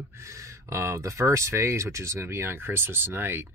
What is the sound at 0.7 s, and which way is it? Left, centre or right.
Speech, right.